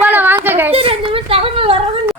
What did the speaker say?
போல வாங்க guys.